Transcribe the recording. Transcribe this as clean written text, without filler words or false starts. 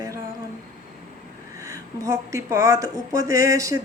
ভক্তিপথ উপদেশ।